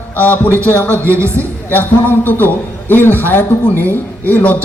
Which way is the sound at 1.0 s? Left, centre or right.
Right.